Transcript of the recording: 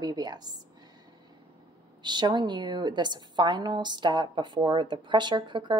WBS, showing you this final step before the pressure cooker.